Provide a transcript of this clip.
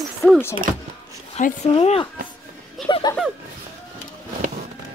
Food and hide somewhere else.